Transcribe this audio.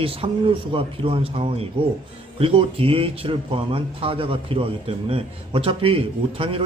3루수가 필요한 상황이고, 그리고 DH를 포함한 타자가 필요하기 때문에 어차피 오타니로